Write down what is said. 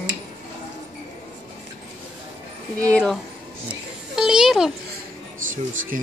Little. Little. So skinny.